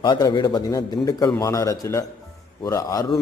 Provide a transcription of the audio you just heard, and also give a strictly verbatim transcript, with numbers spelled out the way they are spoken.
பார்க்குற வீடு பார்த்தீங்கன்னா திண்டுக்கல் மாநகராட்சியில் ஒரு அரு.